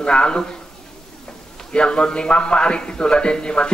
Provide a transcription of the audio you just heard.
Aluk, iallonni mamma'riki tu la denni mati.